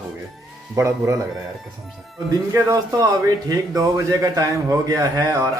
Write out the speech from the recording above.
हो गए, बड़ा बुरा लग रहा है यार कसम से। तो दिन के दोस्तों अभी ठीक 2 बजे का टाइम हो गया है और